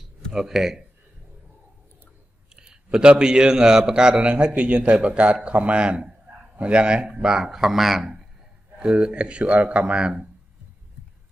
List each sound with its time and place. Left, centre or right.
0.3 s a man's voice: centre
2.5 s a man's voice: centre
8.7 s a man's voice: centre